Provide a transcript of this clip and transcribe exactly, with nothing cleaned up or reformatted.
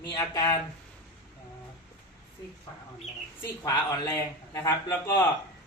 มีอาการ เอ่อ ซีกขวาอ่อนแรง ซีกขวาอ่อนแรงนะครับ แล้วก็